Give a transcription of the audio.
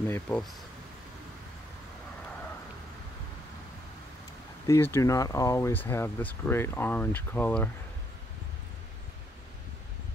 Maples. These do not always have this great orange color.